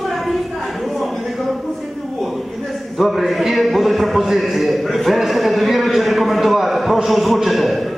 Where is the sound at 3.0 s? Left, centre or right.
Centre.